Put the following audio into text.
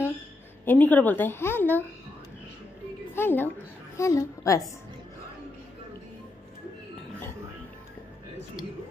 এমনি করে বলতে হয়, hello hello hello, ব্যাস।